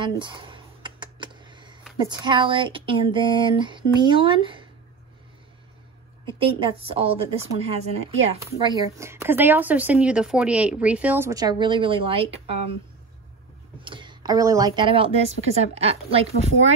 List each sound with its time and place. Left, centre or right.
0.0 s a sound: right
2.0 s speech: centre
6.4 s speech: right
8.5 s speech: centre
13.8 s a sound: right
14.8 s speech: right